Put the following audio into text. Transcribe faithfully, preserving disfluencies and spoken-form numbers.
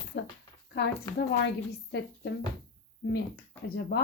Kartı da var gibi hissettim mi acaba?